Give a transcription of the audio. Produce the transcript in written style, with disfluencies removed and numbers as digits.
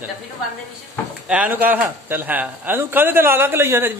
اینوں کر ہاں، چل ہاں، اینوں کاہدے تے لا لا کے لئی جاندے۔